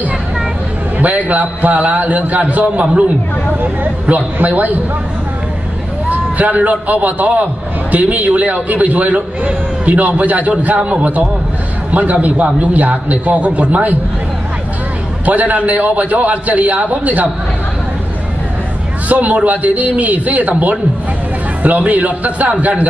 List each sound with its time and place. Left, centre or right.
0.9 s a man's voice: right
6.0 s a man's voice: right
15.2 s a man's voice: right
19.0 s a man's voice: right